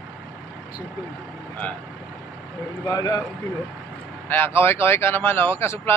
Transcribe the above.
Ah. Ayan, kaway-kaway ka naman, oh. Huwag ka supla.